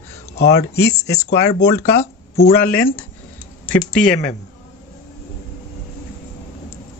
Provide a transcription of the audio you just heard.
और इस square bolt का पूरा लेंथ 50 mm।